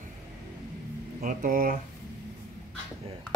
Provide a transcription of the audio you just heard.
Auto. Yan.